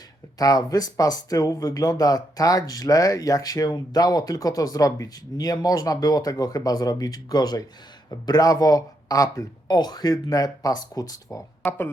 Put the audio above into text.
Ta wyspa z tyłu wygląda tak źle, jak się dało tylko to zrobić. Nie można było tego chyba zrobić gorzej. Brawo Apple. Ohydne paskudztwo. Apple.